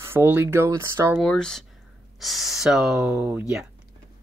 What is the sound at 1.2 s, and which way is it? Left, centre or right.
Speech, centre.